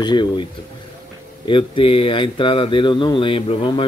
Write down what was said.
G8. Eu tenho a entrada dele, eu não lembro. Vamos.